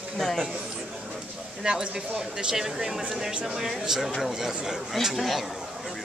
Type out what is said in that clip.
Nice. And that was before the shaving cream was in there somewhere? The shaving cream was after that, not too long ago. Maybe.